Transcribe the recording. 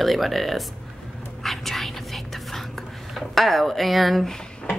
Really what it is. I'm trying to fake the funk. Oh, and